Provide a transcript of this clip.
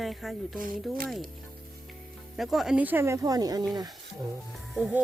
ไงคะอยู่ตรงนี้ด้วย แล้วก็อันนี้ใช่ไหมพ่อนี่อันนี้นะ เออ โอ้โห